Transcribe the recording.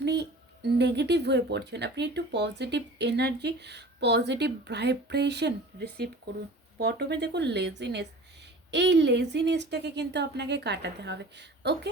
আপনি নেগেটিভ হয়ে পড়ছেন। আপনি একটু positive energy, positive vibration receive করুন। বটমে দেখুন লেজিনেস, এই লেজিনেসটাকে কিন্তু আপনাকে কাটাতে হবে, ওকে।